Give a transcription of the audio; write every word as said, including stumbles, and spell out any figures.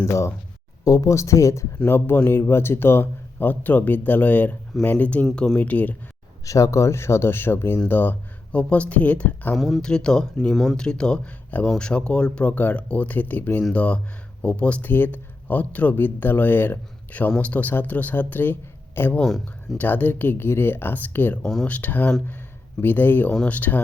উপস্থিত নবনির্বাচিত অত্র বিদ্যালয়ের ম্যানেজিং কমিটির সকল সদস্যবৃন্দ, উপস্থিত আমন্ত্রিত, নিমন্ত্রিত এবং সকল প্রকার অতিথিবৃন্দ, উপস্থিত অত্র বিদ্যালয়ের সমস্ত ছাত্রছাত্রী এবং যাদেরকে ঘিরে আজকের অনুষ্ঠান, বিদায়ী অনুষ্ঠান।